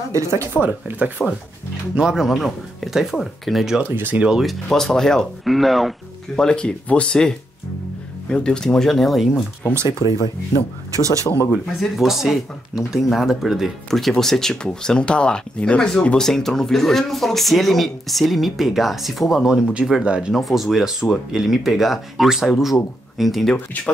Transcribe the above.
Ele tá aqui fora, ele tá aqui fora. Não abre não, não abre não. Ele tá aí fora. Porque não é idiota, a gente acendeu a luz. Posso falar real? Não. Olha aqui, você... Meu Deus, tem uma janela aí, mano. Vamos sair por aí, vai. Não, deixa eu só te falar um bagulho. Mas ele tá lá fora. Você não tem nada a perder. Porque você, tipo, você não tá lá, entendeu? Mas eu... E você entrou no vídeo hoje. Ele não falou que se ele me pegar, se for o anônimo de verdade, não for zoeira sua, ele me pegar, eu saio do jogo. Entendeu? E, tipo